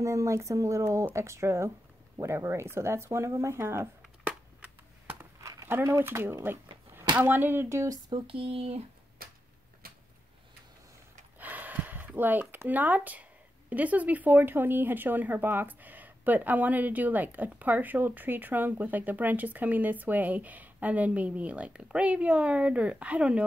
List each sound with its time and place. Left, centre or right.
0.0 s speech: right
5.4 s a sound: right
5.9 s speech: right
11.3 s gasp: right
12.2 s speech: right